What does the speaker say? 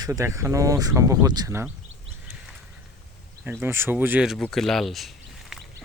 দেখানো সম্ভব হচ্ছে না, একদম সবুজের বুকে লাল।